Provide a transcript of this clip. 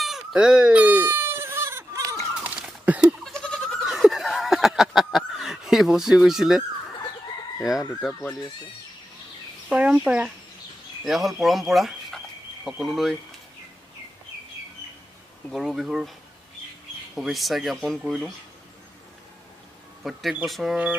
এই সি ফচি গৈছিলে। এয়া দুটা পোৱালি আছে। পৰম্পৰা। এয়া হ'ল পৰম্পৰা। সকলোলৈ গৰু বিহুৰ শুভেচ্ছা জ্ঞাপন কৰিলোঁ। প্ৰত্যেক বছৰ।